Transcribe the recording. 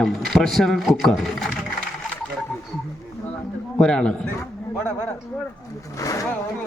Pressure cooker ഒരാൾ.